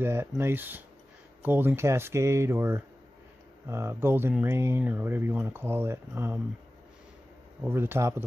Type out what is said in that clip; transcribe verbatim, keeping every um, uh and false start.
That nice golden cascade or uh, golden rain or whatever you want to call it, um, over the top of the